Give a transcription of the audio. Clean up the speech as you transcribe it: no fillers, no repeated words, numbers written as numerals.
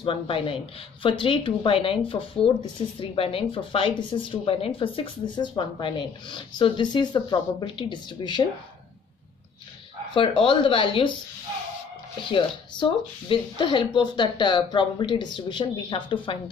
1 by 9. For 3, 2 by 9. For 4, this is 3 by 9. For 5, this is 2 by 9. For 6, this is 1 by 9. So this is the probability distribution for all the values here. So with the help of that probability distribution, we have to find